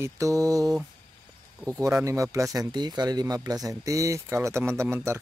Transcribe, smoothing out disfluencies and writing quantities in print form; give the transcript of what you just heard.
Itu ukuran 15 cm kali 15 cm. Kalau teman-teman